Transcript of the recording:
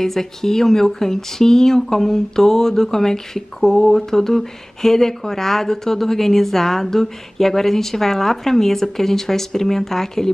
Aqui o meu cantinho como um todo, como é que ficou, todo redecorado, todo organizado. E agora a gente vai lá pra mesa porque a gente vai experimentar aquele